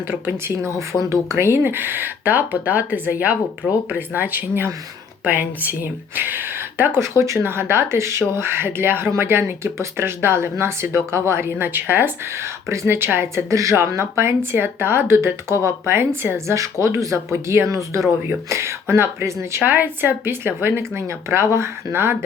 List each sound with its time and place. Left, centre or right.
0.1 s speech: right
0.9 s speech: centre
1.4 s speech: right
11.5 s speech: right
12.6 s speech: right
16.5 s speech: right
19.6 s speech: right